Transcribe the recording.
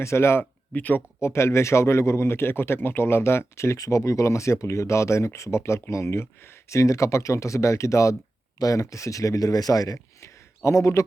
Mesela birçok Opel ve Chevrolet grubundaki Ecotec motorlarda çelik subap uygulaması yapılıyor. Daha dayanıklı subaplar kullanılıyor. Silindir kapak contası belki daha dayanıklı seçilebilir vesaire. Ama burada